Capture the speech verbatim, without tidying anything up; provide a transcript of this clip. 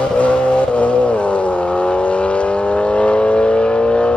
(no speech)